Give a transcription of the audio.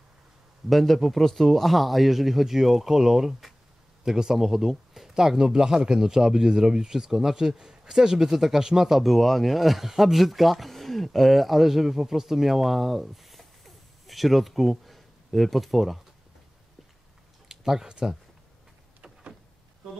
Będę po prostu... Aha, a jeżeli chodzi o kolor tego samochodu, tak, no blacharkę no trzeba będzie zrobić wszystko. Znaczy, chcę, żeby to taka szmata była, nie? A brzydka, ale żeby po prostu miała w środku potwora. Tak chcę.